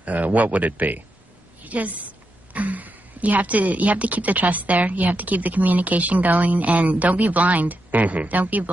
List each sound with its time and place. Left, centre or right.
0.0 s speech: right
1.6 s a sound: right
2.5 s speech: right